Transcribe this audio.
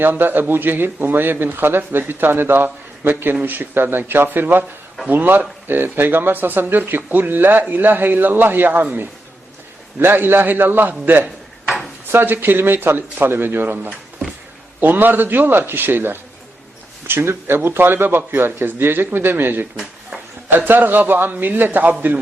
Yanında Ebu Cehil, Umeyye bin Halef ve bir tane daha Mekkeli müşriklerden kafir var. Bunlar Peygamber sallallahu aleyhi ve sellem diyor ki Kul la ilahe illallah ya ammi. La ilahe illallah de. Sadece kelimeyi talep ediyor onlar. Onlar da diyorlar ki şeyler. Şimdi Ebu Talib'e bakıyor herkes. Diyecek mi demeyecek mi? Etergabu an milleti Abdül.